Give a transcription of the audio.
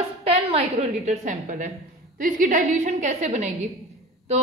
10 microlitre sample है, तो इसकी डाइल्यूशन कैसे बनेगी? तो